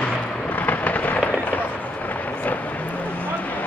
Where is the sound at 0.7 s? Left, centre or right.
Left.